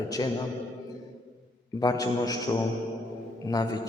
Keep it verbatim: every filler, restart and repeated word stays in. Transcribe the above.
Причина. Бачимо, що навіть.